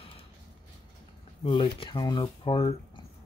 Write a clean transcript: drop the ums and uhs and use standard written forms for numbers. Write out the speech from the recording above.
Le counterpart.